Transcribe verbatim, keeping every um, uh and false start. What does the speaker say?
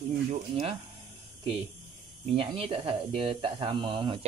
Tunjuknya. Okey. Minyak ni tak dia tak sama macam.